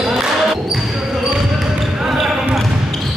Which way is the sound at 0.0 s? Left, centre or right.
Centre.